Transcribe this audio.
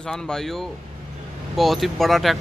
किसान भाइयों, बहुत ही बड़ा ट्रैक्टर।